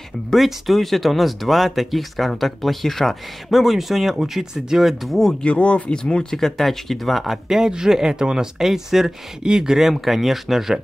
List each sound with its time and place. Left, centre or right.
0.3 s speech: centre
5.4 s speech: left
5.9 s speech: left
6.3 s speech: centre
7.4 s speech: centre